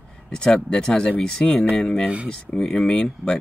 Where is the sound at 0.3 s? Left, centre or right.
Centre.